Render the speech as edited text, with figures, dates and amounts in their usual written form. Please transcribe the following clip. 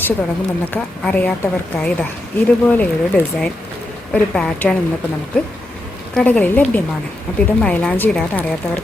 തുടങ്ങുമെന്നൊക്കെ അറിയാത്തവർക്കായി ഇതാ ഇതുപോലെയൊരു ഡിസൈൻ, ഒരു പാറ്റേൺ ഇന്നിപ്പോൾ നമുക്ക് കടകളിൽ ലഭ്യമാണ്. അപ്പോൾ ഇത് മൈലാഞ്ചി ഇടാൻ അറിയാത്തവർക്ക്.